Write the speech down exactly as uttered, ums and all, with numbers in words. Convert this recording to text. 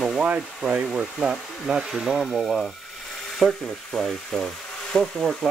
A wide spray where it's not, not your normal uh, circular spray. So it's supposed to work like.